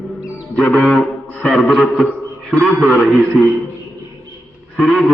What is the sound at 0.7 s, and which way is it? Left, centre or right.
Music, centre.